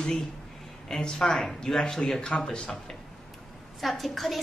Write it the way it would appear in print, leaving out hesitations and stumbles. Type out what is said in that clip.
Easy, and it's fine. You actually accomplished something. สำหรับทิปข้อที่